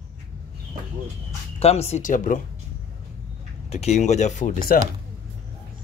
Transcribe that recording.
Come sit here, bro. Tukingoja food, sawa?